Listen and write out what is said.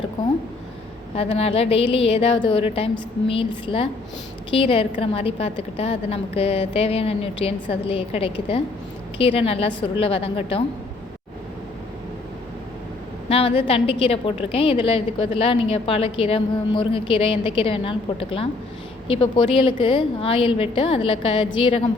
இருக்கும். அதனால் டெய்லி ஏதாவது ஒரு டைம்ஸ் மீல்ஸில் கீரை இருக்கிற மாதிரி பார்த்துக்கிட்டா அது நமக்கு தேவையான நியூட்ரியன்ஸ் அதிலேயே கிடைக்குது. கீரை நல்லா சுருள வதங்கட்டும். நான் வந்து தண்டுக்கீரை போட்டிருக்கேன். இதில் இதுக்கு பதிலாக நீங்கள் பாலக்கீரை, முருங்கைக்கீரை, எந்த கீரை வேணாலும் போட்டுக்கலாம். இப்போ பொரியலுக்கு ஆயில் விட்டு அதில் ஜீரகம்.